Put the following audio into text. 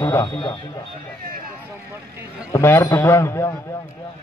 Umair Dulla.